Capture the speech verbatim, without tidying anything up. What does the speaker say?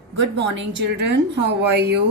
Good morning children, how are you?